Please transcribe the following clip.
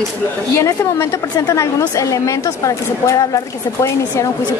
Y en este momento presentan algunos elementos para que se pueda hablar de que se puede iniciar un juicio.